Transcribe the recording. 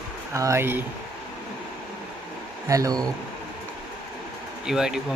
Hi, hello, UID.